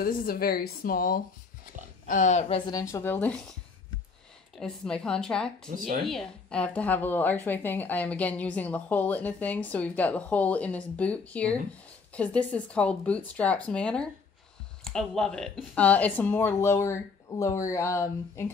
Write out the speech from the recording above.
This is a very small residential building. This is my contract. That's fine. Yeah. I have to have a little archway thing. I am again using the hole in the thing, so we've got the hole in this boot here, because this is called Bootstraps Manor. I love it. It's a more lower income.